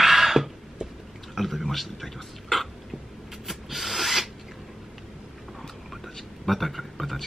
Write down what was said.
改めましていただきます。バターカレー、バターチ。